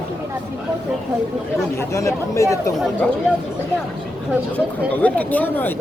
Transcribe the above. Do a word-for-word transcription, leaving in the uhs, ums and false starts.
이건 예전에 판매됐던 건가? 올려주시면 저희 왜 이렇게 튀어나와?